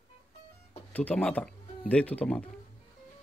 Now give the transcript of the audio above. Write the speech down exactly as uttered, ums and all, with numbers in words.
Tuta mata. Dej tuta mata.